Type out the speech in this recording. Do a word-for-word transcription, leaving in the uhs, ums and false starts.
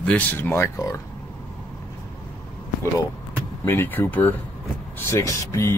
This is my car. Little Mini Cooper, six speed.